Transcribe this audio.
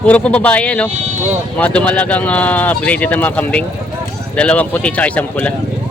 Puro po babae, no? Mga dumalagang upgraded na mga kambing. Dalawang puti tsaka isang pula.